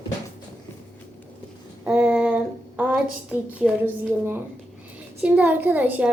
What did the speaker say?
Ağaç dikiyoruz yine. Şimdi arkadaşlar.